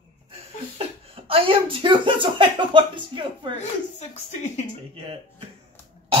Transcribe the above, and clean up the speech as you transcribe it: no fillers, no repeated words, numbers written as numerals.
I am too, that's why I wanted to go first. 16. Take it.